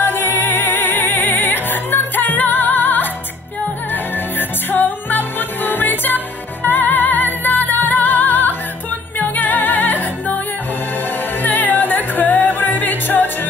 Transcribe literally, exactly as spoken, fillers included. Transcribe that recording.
넌 달라 특별해. 처음 맛본 꿈을 잡 난 알아 분명해. 너의 내 안에 괴물을 비춰주.